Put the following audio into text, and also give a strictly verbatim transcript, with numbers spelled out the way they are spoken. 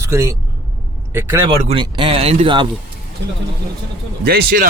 చేసుకుని ఇక్కడే పడుకుని ఏ, ఎందుకు ఆపు. జై శ్రీరామ్.